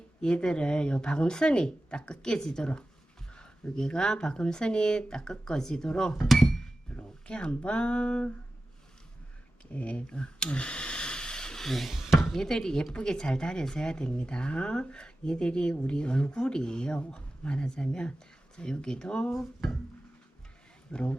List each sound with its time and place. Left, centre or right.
0.2 s speech: left
6.1 s speech: centre
6.9 s speech: left
9.7 s speech: left
19.3 s speech: centre
20.9 s speech: left